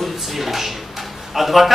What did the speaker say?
Будет следующее. Адвокат.